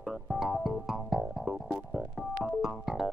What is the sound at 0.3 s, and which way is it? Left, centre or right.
Music, centre.